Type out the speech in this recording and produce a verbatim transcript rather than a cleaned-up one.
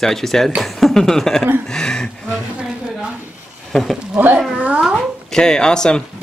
That what you said? What? Okay, awesome.